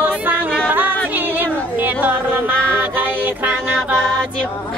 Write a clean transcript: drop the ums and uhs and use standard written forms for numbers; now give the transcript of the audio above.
साङबा चिम, मेलोरमा गाई ख्राङबा चिम।